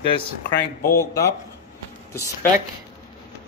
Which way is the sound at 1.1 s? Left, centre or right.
Centre.